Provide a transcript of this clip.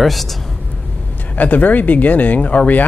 First, at the very beginning, our reaction